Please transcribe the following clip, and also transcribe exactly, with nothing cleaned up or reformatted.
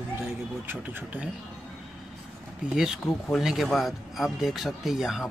जाएंगे, बहुत छोटे छोटे हैं। ये स्क्रू खोलने के बाद आप देख सकते हैं यहाँ।